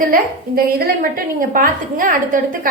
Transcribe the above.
இதில் மட்டும் நீங்கள் பார்த்துக்குங்க. அடுத்தடுத்து.